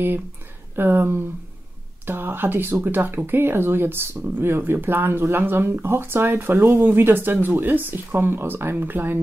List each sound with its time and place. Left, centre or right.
0.7 s speech: right